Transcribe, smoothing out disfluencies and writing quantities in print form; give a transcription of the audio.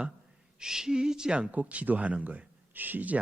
쉬지 않고 기도하는 거예요. 쉬지.